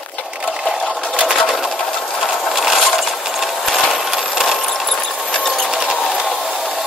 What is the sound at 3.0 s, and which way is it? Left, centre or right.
Mechanisms, centre.